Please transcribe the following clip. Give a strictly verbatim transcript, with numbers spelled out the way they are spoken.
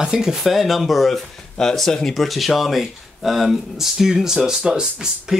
I think a fair number of uh, certainly British Army um, students or st- people.